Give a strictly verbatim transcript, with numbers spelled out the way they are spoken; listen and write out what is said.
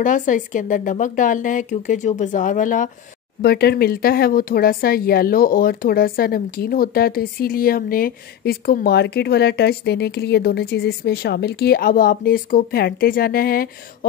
थोड़ा सा इसके अंदर नमक डालना है, क्योंकि जो बाज़ार वाला बटर मिलता है वो थोड़ा सा येलो और थोड़ा सा नमकीन होता है, तो इसीलिए हमने इसको मार्केट वाला टच देने के लिए दोनों चीज़ें इसमें शामिल की। अब आपने इसको फेंटते जाना है।